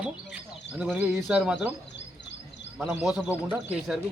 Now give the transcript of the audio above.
అందుకని ఈసారి మాత్రం మనం మోసపోకుండా కేసీఆర్కు.